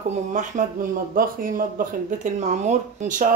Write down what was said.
ام أحمد من مطبخي، مطبخ البيت المعمور. ان شاء.